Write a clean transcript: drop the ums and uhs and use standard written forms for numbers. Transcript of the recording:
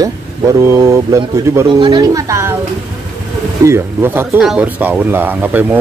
Ya, baru bulan 7 baru ada 5 tahun. Iya, 21 baru setahun lah. Anggap aja mau.